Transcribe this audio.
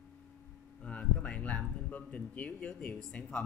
Các bạn làm album trình chiếu giới thiệu sản phẩm.